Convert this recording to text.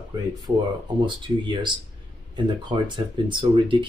Upgrade for almost 2 years, and the cards have been so ridiculous.